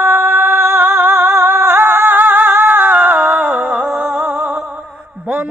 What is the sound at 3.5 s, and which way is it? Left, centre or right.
Music, centre.